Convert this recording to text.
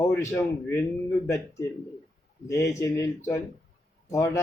పౌరుషం వెన్నుదట్టింది. లేచి నిల్చొని తొడ.